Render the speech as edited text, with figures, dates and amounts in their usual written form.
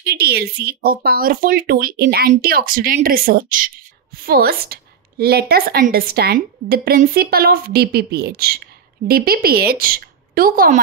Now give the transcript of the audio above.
HPTLC, a powerful tool in antioxidant research. First, let us understand the principle of DPPH. DPPH 2,